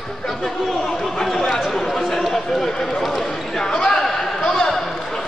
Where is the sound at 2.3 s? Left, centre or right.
Centre.